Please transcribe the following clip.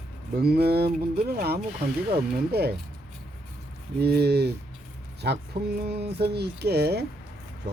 먹는 분들은 아무 관계가 없는데 이 작품성 있게.